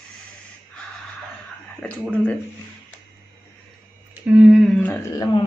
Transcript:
നല്ല ചൂടുണ്ട്. നല്ല മണം.